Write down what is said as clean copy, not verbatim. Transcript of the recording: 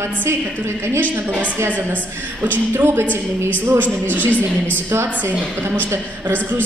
Отцы, которая, конечно, была связана с очень трогательными и сложными жизненными ситуациями, потому что разгрузить.